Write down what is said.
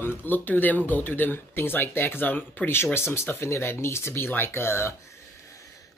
Look through them, go through them, things like that, because I'm pretty sure some stuff in there that needs to be like